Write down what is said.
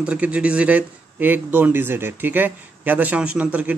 किती डिजिट आहेत? 1, 2 डिजिट आहेत. ठीक आहे. या दशांश नंतर किती?